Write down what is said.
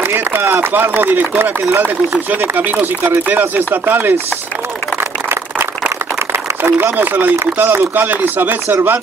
Arrieta Pardo, directora general de Construcción de Caminos y Carreteras Estatales. Saludamos a la diputada local Elizabeth Cervantes.